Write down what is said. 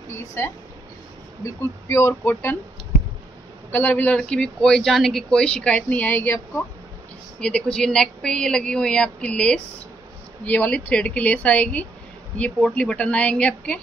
Piece है, बिल्कुल pure cotton, colour wheeler की भी कोई जाने की कोई शिकायत नहीं आएगी आपको। ये देखो जी, नेक पे ये लगी हुई है आपकी लेस, ये वाली थ्रेड की लेस आएगी, ये पोटली बटन आएंगे आपके।